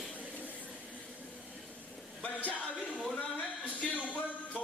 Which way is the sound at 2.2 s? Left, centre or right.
Left.